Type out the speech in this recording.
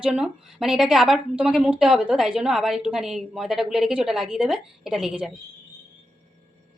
জন্য মানে এটাকে আবার তোমাকে মুড়তে হবে, তো তাই জন্য আবার একটুখানি ময়দাটা গুলে রেখেছি, ওটা লাগিয়ে দেবে, এটা লেগে যাবে।